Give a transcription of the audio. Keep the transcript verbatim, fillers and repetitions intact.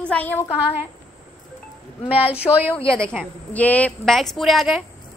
आई हैं वो कहाँ हैं, मैं I show you. ये देखें, ये बैग्स पूरे आ गए।